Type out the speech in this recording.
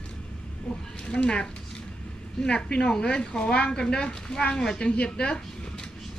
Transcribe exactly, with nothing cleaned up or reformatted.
โอ้มันหนัก มันหนักพี่น้องเลยขอว่างกันเด้อว่างแล้วจังเฮ็ดเด้อ